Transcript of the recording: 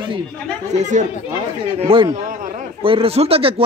Sí, es cierto. Bueno, pues resulta que